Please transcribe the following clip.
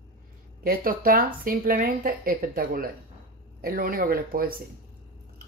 Que esto está simplemente espectacular. Es lo único que les puedo decir.